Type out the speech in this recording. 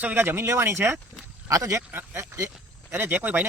વીઘા જમીન લેવાની છે. આ તો અરે જે કોઈ ભાઈને.